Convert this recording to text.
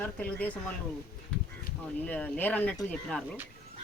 తెలుగుదేశం వాళ్ళు లేరన్నట్టు చెప్పినారు.